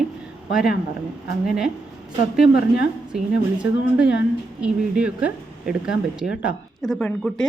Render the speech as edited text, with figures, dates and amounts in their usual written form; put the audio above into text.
വരാൻ പറഞ്ഞു. അങ്ങനെ സത്യം പറഞ്ഞാൽ സീന വിളിച്ചതുകൊണ്ട് ഞാൻ ഈ വീഡിയോ ഒക്കെ എടുക്കാൻ പറ്റി കേട്ടോ. ഇത് പെൺകുട്ടി.